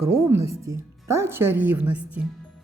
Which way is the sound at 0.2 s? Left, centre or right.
Centre.